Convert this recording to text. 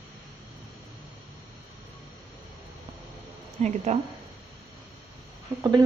هكذا. وقبل.